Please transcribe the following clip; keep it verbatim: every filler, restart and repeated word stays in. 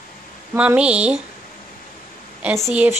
Mommy and see if